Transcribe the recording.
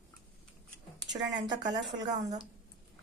చూడండి ఎంత కలర్ఫుల్గా ఉందో.